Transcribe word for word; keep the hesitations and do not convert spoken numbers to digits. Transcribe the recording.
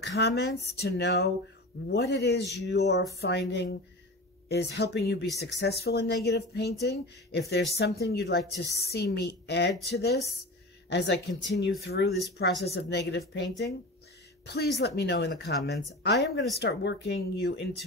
Comments to know what it is you're finding is helping you be successful in negative painting. If there's something you'd like to see me add to this as I continue through this process of negative painting, please let me know in the comments. I am gonna start working you into